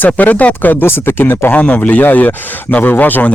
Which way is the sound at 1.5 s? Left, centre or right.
Left.